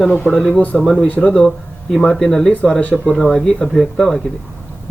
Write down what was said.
ಕೊಡಲಿಗೂ ಸಮನ್ವಯಿಸಿರೋದು ಈ ಮಾತಿನಲ್ಲಿ ಸ್ವಾರಸ್ಯಪೂರ್ಣವಾಗಿ ಅಭಿವ್ಯಕ್ತವಾಗಿದೆ.